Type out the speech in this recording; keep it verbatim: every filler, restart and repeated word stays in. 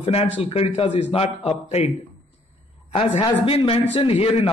Financial creditors is not obtained. As has been mentioned here in.